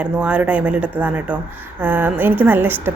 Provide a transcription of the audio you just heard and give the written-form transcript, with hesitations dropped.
ആ ഒരു ടൈമിൽ എടുത്തതാണ് കേട്ടോ. എനിക്ക് നല്ല ഇഷ്ടപ്പെട്ടു.